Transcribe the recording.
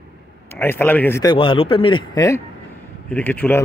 Ahí está la Virgencita de Guadalupe, mire, ¿eh? Mire qué chula.